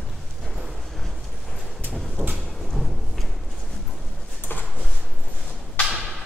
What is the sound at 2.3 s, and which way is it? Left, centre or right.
Music, centre.